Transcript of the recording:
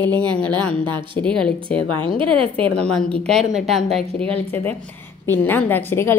ഞങ്ങൾ അന്താക്ഷരി കളിച്ച് ഭയങ്കര രസമായിരുന്നു. മങ്കിക്കായിരുന്നിട്ട് അന്താക്ഷരി കളിച്ചത്. പിന്നെ അന്താക്ഷരി കളി.